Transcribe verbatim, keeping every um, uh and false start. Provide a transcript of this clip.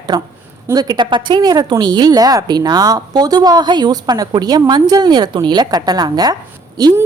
உங்ககிட்ட பச்சை நிற துணி இல்லை அப்படின்னா பொதுவாக யூஸ் பண்ணக்கூடிய மஞ்சள் நிற துணியில கட்டலாங்க. இந்த.